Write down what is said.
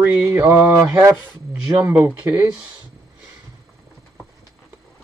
Half jumbo case.